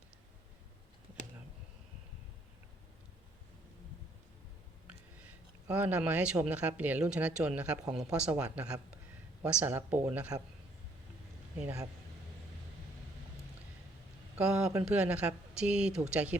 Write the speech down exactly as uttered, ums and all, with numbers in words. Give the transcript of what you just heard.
ก็นำมาให้ชมนะครับเหรียญรุ่นชนะจนนะครับของหลวงพ่อสวัสดิ์นะครับ วัดสารปูนนะครับ นี่นะครับ ก็เพื่อนๆนะครับที่ถูกใจคลิป